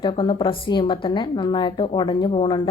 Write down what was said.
ഒന്ന് പ്രസ് ചെയ്യുമ്പോൾ തന്നെ നന്നായിട്ട് ഉടഞ്ഞു പോകുന്നുണ്ട്.